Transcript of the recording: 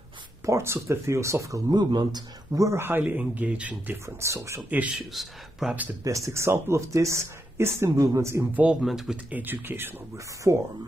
Parts of the Theosophical movement were highly engaged in different social issues. Perhaps the best example of this is the movement's involvement with educational reform.